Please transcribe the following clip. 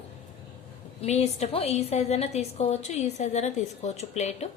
మీ ఇష్టము, ఈ సైజ్ అయినా తీసుకోవచ్చు, ఈ సైజ్ అయినా తీసుకోవచ్చు ప్లేటు.